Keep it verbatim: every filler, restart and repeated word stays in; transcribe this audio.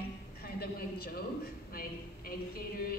Kind of like joke, like egg gator.